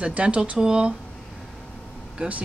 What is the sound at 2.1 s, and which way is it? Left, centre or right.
Speech, right.